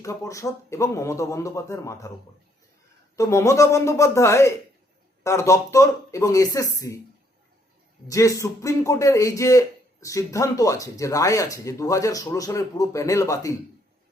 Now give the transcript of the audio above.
শিক্ষা পর্ষদ এবং মমতা বন্দ্যোপাধ্যায়ের মাথার উপরে। তো মমতা বন্দ্যোপাধ্যায়, তার দপ্তর এবং এসএসসি যে সুপ্রিম কোর্টের এই যে সিদ্ধান্ত আছে, যে রায় আছে যে 2016 সালের পুরো প্যানেল বাতিল,